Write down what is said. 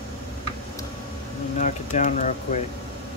Let me knock it down real quick.